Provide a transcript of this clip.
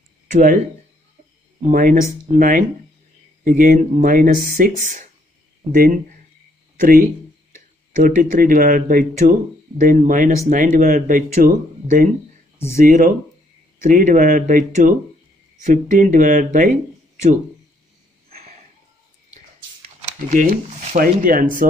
12 minus 9, again minus 6, then 3, 33 divided by 2, then minus 9 divided by 2, then 0, 3 divided by 2, 15 divided by 2. Again find the answer.